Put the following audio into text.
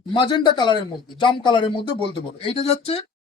Magenta কালারের মধ্যে, জাম কালারের মধ্যে বলতে পারো। এইটা যাচ্ছে।